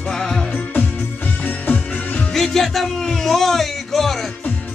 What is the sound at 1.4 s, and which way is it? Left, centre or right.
Music, left.